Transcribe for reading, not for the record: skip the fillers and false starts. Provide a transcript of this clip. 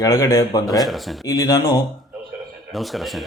ಕೆಳಗಡೆ ಬಂದರೆ ಇಲ್ಲಿ ನಾನು ನಮಸ್ಕಾರ ಸ್ನೇಹಿತರೆ.